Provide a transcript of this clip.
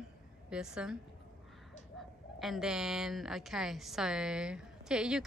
Wilson. And then, okay, so yeah, you.